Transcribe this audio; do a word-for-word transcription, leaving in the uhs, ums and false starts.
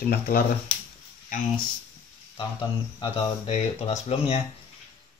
Jumlah telur yang tahun-tahun atau dari telur sebelumnya.